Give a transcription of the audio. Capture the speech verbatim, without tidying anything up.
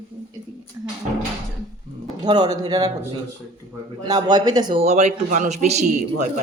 এদিকে, হ্যাঁ। ধরো, ওরা ধরে রাখো তুমি। একটু ভয় পেতে। না, ভয় পেতেছে ও আবার, একটু মানুষ বেশি ভয় পায়।